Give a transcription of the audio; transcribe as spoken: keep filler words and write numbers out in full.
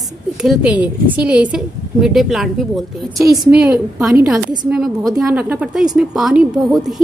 खिलते हैं, इसीलिए इसे mid day plant भी बोलते हैं। अच्छा, इसमें पानी डालते समय हमें बहुत ध्यान रखना पड़ता है। इसमें पानी बहुत ही।